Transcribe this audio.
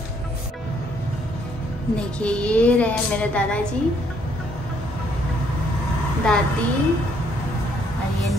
देखिए ये रहे मेरे दादाजी, दादी और ये।